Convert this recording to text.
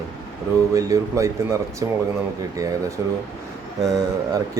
ഒരു വലിയൊരു ഫ്ലൈറ്റ് നിറച്ച് മുളക് നമുക്ക് കിട്ടി. ഏകദേശം ഒരു അര.